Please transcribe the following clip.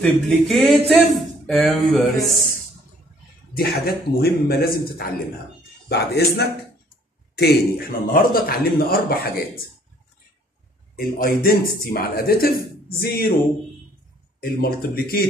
Multiplicative inverse. دي حاجات مهمة لازم تتعلمها. بعد اذنك تاني، إحنا النهارده اتعلمنا أربع حاجات: ال identity مع ال additive zero، ال multiplicative.